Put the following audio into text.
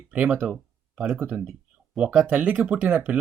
ప్రేమతో పలుకుతుంది. ఒక తల్లికి పుట్టిన పిల్లలు.